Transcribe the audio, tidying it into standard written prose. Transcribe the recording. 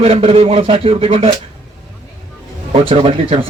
പരമ്പര ദൈവങ്ങളെ സാക്ഷി നിർത്തിക്കൊണ്ട് ഓച്ചിറ വല്യച്ഛൻ.